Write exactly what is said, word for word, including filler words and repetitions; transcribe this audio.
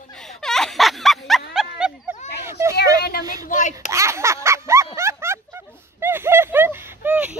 Ayan. Here and a midwife.